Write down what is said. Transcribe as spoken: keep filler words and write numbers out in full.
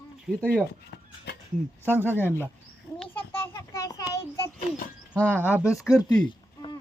इथं ये. हं, सांग सगळ्यांना. मी सकाळ सकाळ शाळेत जाते. हा, अभ्यास करती.